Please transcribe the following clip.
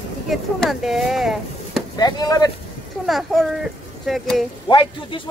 이게 tuna인데 Back a little bit. Tuna whole 저기 White to this.